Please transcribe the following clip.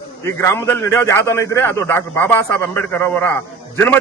ಈ ಗ್ರಾಮದಲ್ಲಿ ನಡೆಯೋದು ಯಾವ್ದಾನ ಇದ್ರೆ ಅದು ಡಾಕ್ಟರ್ ಬಾಬಾ ಸಾಹೇಬ್ ಅಂಬೇಡ್ಕರ್ ಅವರ ಜನ್ಮ.